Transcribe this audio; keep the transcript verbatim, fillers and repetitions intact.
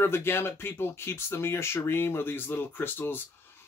Of the Gamut people keeps the Mea Shearim, or these little crystals.